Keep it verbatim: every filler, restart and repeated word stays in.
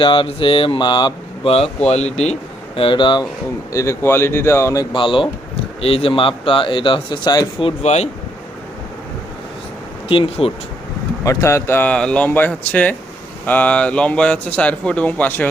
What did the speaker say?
এটার যে মাপ বা কোয়ালিটি, এটা এটা কোয়ালিটিটা অনেক ভালো। এই যে মাপটা, এটা হচ্ছে চার ফুট বাই তিন ফুট, অর্থাৎ লম্বায় হচ্ছে লম্বায় হচ্ছে চার ফুট এবং পাশে।